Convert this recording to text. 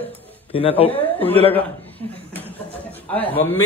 फिर ना मुझे लगा। मम्मी।